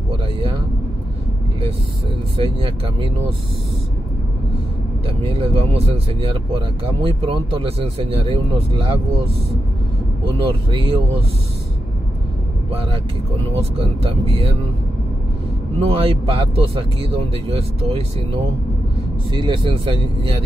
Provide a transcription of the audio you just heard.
Por allá les enseña caminos. También les vamos a enseñar por acá. Muy pronto les enseñaré unos lagos, unos ríos, para que conozcan también. No hay patos aquí donde yo estoy, sino sí les enseñaría.